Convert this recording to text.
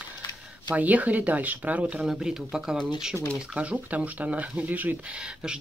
Поехали дальше. Про роторную бритву пока вам ничего не скажу, потому что она лежит,